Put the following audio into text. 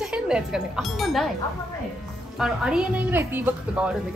変なやつがね、あんまない。あんまない。ありえないぐらいティーバッグとかはあるんだけど。